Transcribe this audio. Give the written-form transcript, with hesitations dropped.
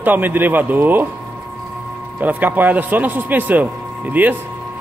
Totalmente do elevador, pra ela ficar apoiada só na suspensão, beleza?